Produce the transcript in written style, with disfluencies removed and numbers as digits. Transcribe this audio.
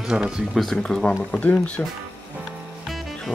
Зараз їх швидко з вами подивимося. Що